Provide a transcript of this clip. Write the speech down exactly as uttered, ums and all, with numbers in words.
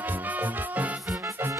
(no speech)